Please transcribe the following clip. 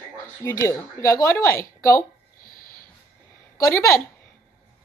You do. You gotta go out of the way. Go. Go to your bed.